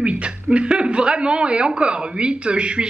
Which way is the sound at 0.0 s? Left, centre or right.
Right.